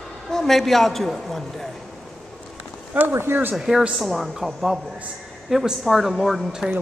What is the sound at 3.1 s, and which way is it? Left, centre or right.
Speech, right.